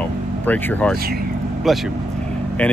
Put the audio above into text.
Breaks your heart. Bless you. And